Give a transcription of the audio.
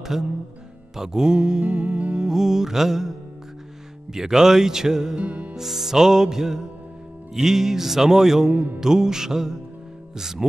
Ten pagórek. Biegajcie sobie i za moją duszę.